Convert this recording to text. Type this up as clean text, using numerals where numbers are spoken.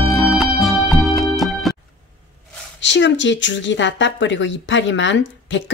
시금치 줄기 다 따버리고 이파리만.